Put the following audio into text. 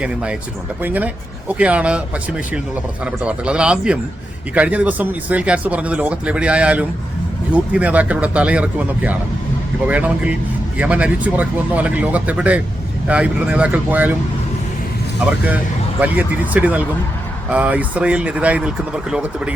ഇന്ന് അയച്ചിട്ടുണ്ട്. അപ്പോൾ ഇങ്ങനെ ഒക്കെയാണ് പശ്ചിമേഷ്യയിൽ നിന്നുള്ള പ്രധാനപ്പെട്ട വാർത്തകൾ. അതിലാദ്യം ഈ കഴിഞ്ഞ ദിവസം ഇസ്രായേൽ കാറ്റ്സ് പറഞ്ഞത് ലോകത്തിലെവിടെയായാലും ഹൂത്തി നേതാക്കളുടെ തലയിറക്കുമെന്നൊക്കെയാണ്. ഇപ്പോൾ വേണമെങ്കിൽ യമൻ അരിച്ചു പറക്കുമെന്നോ അല്ലെങ്കിൽ ലോകത്തെവിടെ ഇവരുടെ നേതാക്കൾ പോയാലും അവർക്ക് വലിയ തിരിച്ചടി നൽകും, ഇസ്രയേലിനെതിരായി നിൽക്കുന്നവർക്ക് ലോകത്തെവിടെ.